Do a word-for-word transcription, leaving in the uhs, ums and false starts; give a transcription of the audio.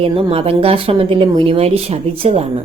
എന്ന് മതംഗാശ്രമത്തിലെ മുനിമാര് ശപിച്ചതാണ്.